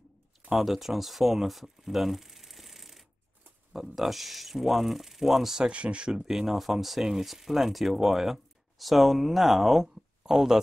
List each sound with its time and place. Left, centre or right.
0.5 s speech: centre
5.7 s speech: right
6.1 s speech: centre